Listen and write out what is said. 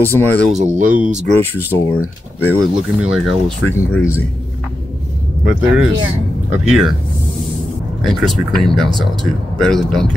Somebody there was a Lowe's grocery store, they would look at me like I was freaking crazy. But there is. Up here. And Krispy Kreme down south too. Better than Dunkin'.